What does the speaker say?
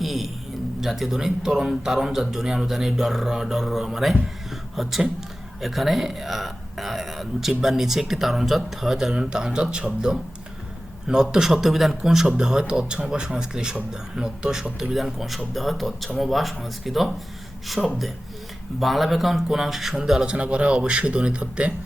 কি জাতীয় ধ্বনি? তারণজাত ধ্বনি। আমরা জানি ডর ডর মানে হচ্ছে এখানে জিহ্বার নিচে একটি তারণজাত হয়, যার জন্য তারণজাত শব্দ। নত্য সত্যবিধান কোন শব্দ হয়? তৎসম বা সংস্কৃত শব্দ। নত্য সত্যবিধান কোন শব্দ হয়? তৎসম বা সংস্কৃত শব্দে। বাংলা ব্যাকরণ কোন অংশে সন্ধি আলোচনা করা হয়? অবশ্যই ধ্বনিতত্ত্বে।